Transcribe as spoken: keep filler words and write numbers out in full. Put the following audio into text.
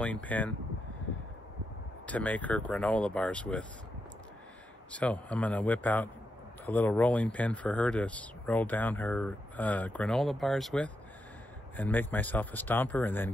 Pin to make her granola bars with. So I'm gonna whip out a little rolling pin for her to roll down her uh, granola bars with and make myself a stomper and then